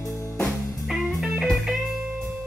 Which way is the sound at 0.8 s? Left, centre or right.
Centre.